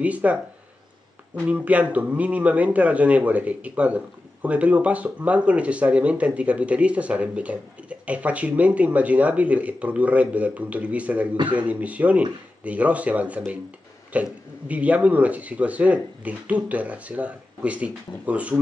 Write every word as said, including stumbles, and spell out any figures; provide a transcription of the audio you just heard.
Vista un impianto minimamente ragionevole che, che guarda, come primo passo, manco necessariamente anticapitalista sarebbe, cioè, è facilmente immaginabile e produrrebbe dal punto di vista della riduzione di emissioni dei grossi avanzamenti. Cioè, viviamo in una situazione del tutto irrazionale. Questi consumi